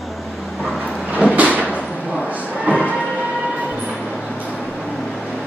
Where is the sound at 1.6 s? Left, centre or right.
Centre.